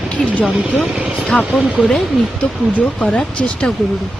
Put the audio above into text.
যন্ত্র স্থাপন করে নিত্য পুজো করার চেষ্টা করুন।